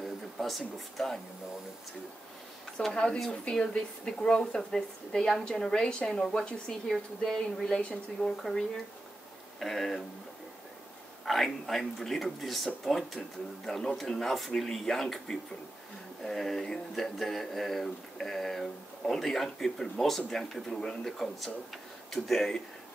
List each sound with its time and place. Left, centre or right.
0.0 s speech: centre
2.9 s a woman's voice: centre
11.2 s a woman's voice: centre